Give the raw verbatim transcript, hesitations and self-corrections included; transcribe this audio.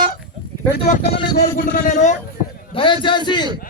ప్రతి ఒక్కరిని కోరుకుంటున్నా నేను, దయచేసి.